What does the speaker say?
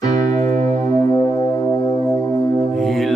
Il